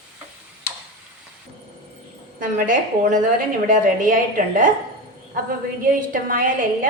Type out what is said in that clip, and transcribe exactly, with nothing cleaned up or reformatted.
നമ്മുടെ കൂണുതോരൻ ഇവിടെ റെഡിയായിട്ടുണ്ട്. അപ്പോൾ വീഡിയോ ഇഷ്ടമായാൽ എല്ലാ